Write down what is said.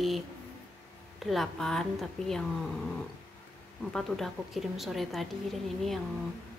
8, tapi yang 4 udah aku kirim sore tadi, dan ini yang